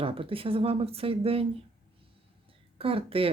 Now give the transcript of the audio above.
Трапитися з вами в цей день. Карти.